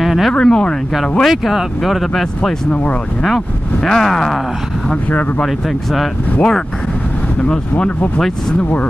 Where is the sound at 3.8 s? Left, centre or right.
Centre.